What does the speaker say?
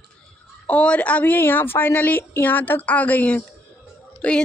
और अब ये यहाँ फाइनली यहाँ तक आ गई हैं। तो ये।